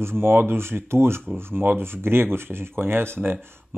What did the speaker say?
Dos modos litúrgicos, os modos gregos que a gente conhece, né?